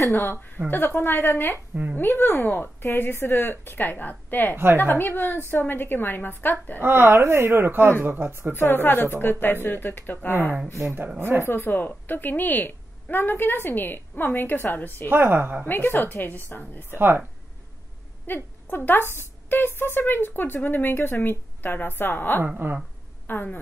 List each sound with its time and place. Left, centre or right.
0.1 s a woman's voice: left
6.8 s speech: right
8.5 s a woman's voice: left
11.1 s speech: right
11.4 s a woman's voice: left
15.0 s speech: right
15.6 s a woman's voice: left
18.2 s a woman's voice: left
22.6 s speech: right
23.2 s speech: left